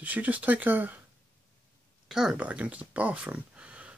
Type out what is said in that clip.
Did she just take her carrier bag into the bathroom?